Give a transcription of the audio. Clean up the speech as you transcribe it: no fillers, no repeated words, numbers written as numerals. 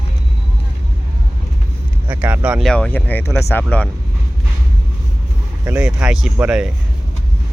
อากาศร้อนแล้วเฮ็ดให้โทรศัพท์ร้อน ก็เลยถ่ายคลิปบ่ได้